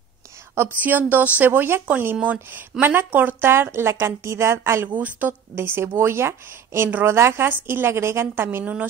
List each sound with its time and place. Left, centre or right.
0.6 s speech: right
2.1 s a woman's voice: centre
2.8 s a woman's voice: right
4.8 s speech: right
5.6 s a woman's voice: right